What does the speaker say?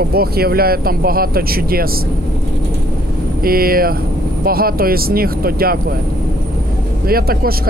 Бог являє там багато чудес. І багато із них, хто дякує. Ну, я також.